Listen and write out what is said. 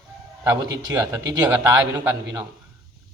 ถ้าบ่ติดเชื้อถ้าติดเชื้อก็ตายไปนำกันพี่น้อง